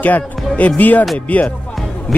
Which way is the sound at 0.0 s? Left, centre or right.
Left.